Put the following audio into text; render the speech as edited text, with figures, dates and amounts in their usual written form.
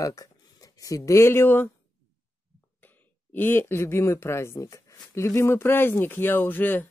Как Фиделио и Любимый праздник. Любимый праздник я уже